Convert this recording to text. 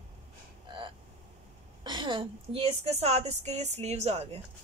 ये इसके साथ इसके ये स्लीव्स आ गए।